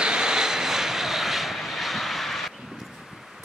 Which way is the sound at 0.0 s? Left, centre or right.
Centre.